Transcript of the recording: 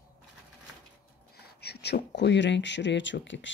Şu çok koyu renk şuraya çok yakışır.